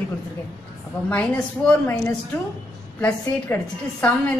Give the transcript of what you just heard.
கொடுத்துருக்கேன். அப்போ -4 -2 +8 கிடச்சிட்டு சம்.